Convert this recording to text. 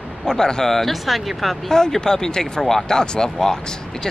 What about a hug? Just hug your puppy. Hug your puppy and take it for a walk. Dogs love walks.